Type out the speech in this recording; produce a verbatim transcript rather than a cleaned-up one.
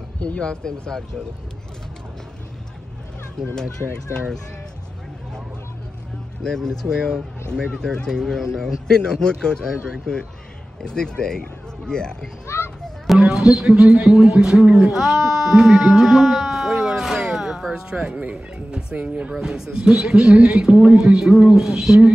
Yeah, you all stand beside each other. Look at my track stars. eleven to twelve, or maybe thirteen, we don't know. You know what Coach Andre put. And six to eight, yeah. Six and eight boys and girls. What do you want to say at your first track meet and seeing your brother and sister? Six to eight boys and girls stand.